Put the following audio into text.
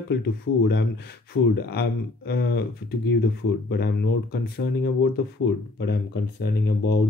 To food, I'm to give the food, but I'm not concerning about the food, but I'm concerning about.